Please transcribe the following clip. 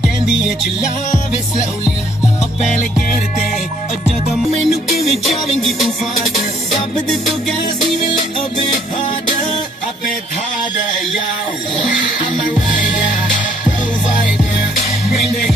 کہندی اے چلاوے سلولی، اوہ پہلے گیئر تے، اوہ جدوں مینوں کیویں جاویں گی توں فاسٹ، دب دے توں گیس نہیں ملے a bit harder, a bit harder, yo. I'm a rider, provider, bring the